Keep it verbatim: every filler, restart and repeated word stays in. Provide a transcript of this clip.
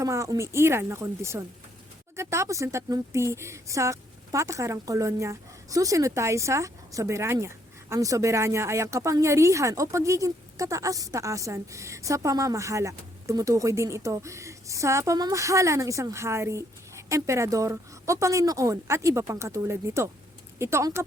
Mga umiiral na kondisyon. Pagkatapos ng tatlong P sa patakarang kolonya, susunod tayo sa soberanya. Ang soberanya ay ang kapangyarihan o pagiging kataas-taasan sa pamamahala. Tumutukoy din ito sa pamamahala ng isang hari, emperador o panginoon at iba pang katulad nito. Ito ang